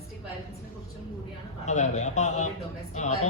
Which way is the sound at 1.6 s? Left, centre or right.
Left.